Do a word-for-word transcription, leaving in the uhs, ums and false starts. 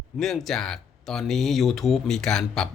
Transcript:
เนื่องจากตอนนี้ YouTube มีการปรับ